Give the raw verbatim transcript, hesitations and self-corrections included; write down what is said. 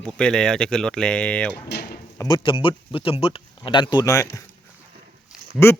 ปูเป้แล้วจะขึ้นรถแล้ว บึดจำบึดบึดจำบึดดันตูดหน่อย บึบ